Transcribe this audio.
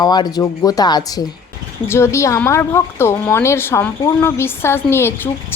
পাওয়ার যোগ্যতা আছে। যদি আমার ভক্ত মনের সম্পূর্ণ বিশ্বাস নিয়ে চুপ।